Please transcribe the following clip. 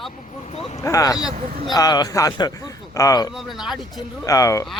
గుర్తు, అయ్య గుర్తు, గుర్తు. మమ్మల్ని ఆడిచ్చిండ్రు.